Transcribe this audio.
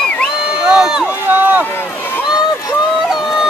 Go, Julia!